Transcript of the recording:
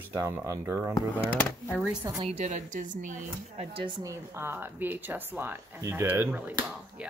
Down Under there. I recently did a Disney VHS lot. And that You did? Really well. Yeah.